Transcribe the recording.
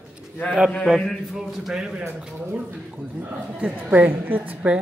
Jeg er en af de få tilbageværende fra Holeby. Det er tilbage, det er tilbage.